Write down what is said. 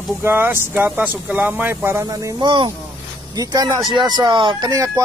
Bugas, gatas ug kalamay para na nimo. Gikan na siya sa kani nga.